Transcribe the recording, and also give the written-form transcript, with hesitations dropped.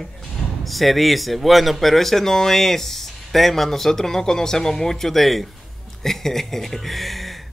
Se dice. Bueno, pero ese no es tema. Nosotros no conocemos mucho de.